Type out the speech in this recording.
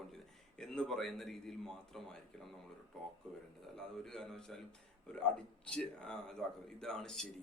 ചെയ്യുന്നത് എന്ന് പറയുന്ന രീതിയിൽ മാത്രമായിരിക്കണം നമ്മളൊരു ടോക്ക് വരേണ്ടത്. അല്ലാതെ ഒരു കാരണവശാലും ഒരു അടിച്ച് ഇതാക്കുന്നത് ഇതാണ് ശരി.